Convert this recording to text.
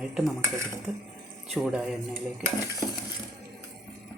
ആയിട്ട് നമുക്കെടുത്ത് ചൂടായ എണ്ണയിലേക്ക്.